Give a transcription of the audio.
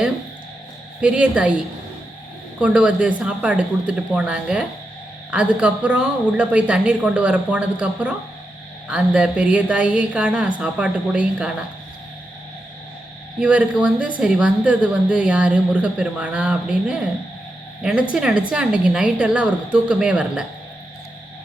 பெரிய தாயி கொண்டு வந்து சாப்பாடு கொடுத்துட்டு போனாங்க. அதுக்கப்புறம் உள்ளே போய் தண்ணீர் கொண்டு வர போனதுக்கப்புறம் அந்த பெரிய தாயையும் காணா, சாப்பாட்டு கூடையும் காணா. இவருக்கு வந்து சரி வந்தது வந்து யார், முருகப்பெருமானா அப்படின்னு நினச்சி நினச்சி அன்றைக்கி நைட்டெல்லாம் அவருக்கு தூக்கமே வரல.